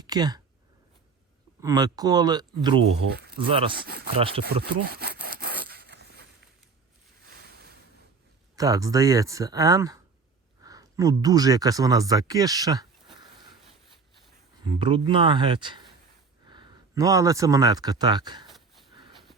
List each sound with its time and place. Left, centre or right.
0.0 s speech: centre
1.6 s speech: centre
3.1 s speech: right
3.3 s speech: centre
3.8 s rub: right
4.2 s speech: centre
4.6 s sawing: right
7.3 s a sound: right
8.5 s speech: centre
14.6 s speech: centre
18.4 s a sound: centre